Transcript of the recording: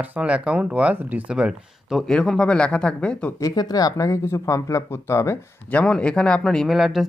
Personal account was disabled. তো এরকমভাবে লেখা থাকবে। তো এক্ষেত্রে আপনাকে কিছু form fill up করতে হবে। যেমন এখানে আপনার ইমেল অ্যাড্রেস।